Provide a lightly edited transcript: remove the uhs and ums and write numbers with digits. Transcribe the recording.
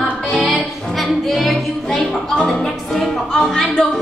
Bed, and there you lay for all the next day, for all I know.